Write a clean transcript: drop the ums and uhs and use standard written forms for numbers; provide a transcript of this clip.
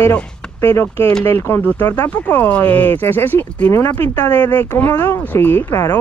Pero que el del conductor tampoco es... Ese sí, tiene una pinta de cómodo. Sí, claro.